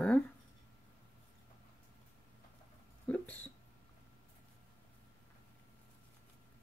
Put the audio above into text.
Oops.